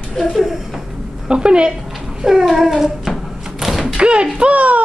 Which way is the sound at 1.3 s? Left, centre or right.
Right.